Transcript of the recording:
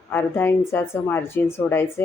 अर्धा इंचाचं मार्जिन सोडायचे.